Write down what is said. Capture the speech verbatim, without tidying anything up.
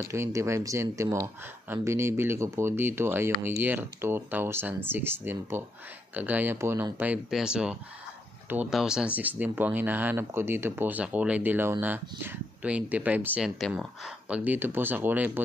twenty-five centimo, ang binibili ko po dito ay yung year two thousand six din po. Kagaya po ng five peso two thousand six din po ang hinahanap ko dito po sa kulay dilaw na twenty-five centimo. Pag dito po sa kulay po